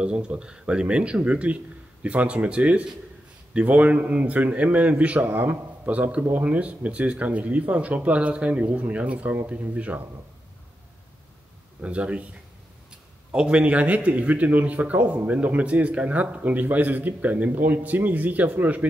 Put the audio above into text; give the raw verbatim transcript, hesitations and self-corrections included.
Sonst was. Weil die Menschen wirklich, die fahren zu Mercedes, die wollen für einen M L einen Wischerarm, was abgebrochen ist. Mercedes kann nicht liefern, Shopplatz hat keinen, die rufen mich an und fragen, ob ich einen Wischerarm habe. Dann sage ich, auch wenn ich einen hätte, ich würde den doch nicht verkaufen, wenn doch Mercedes keinen hat und ich weiß, es gibt keinen, den brauche ich ziemlich sicher früher oder später.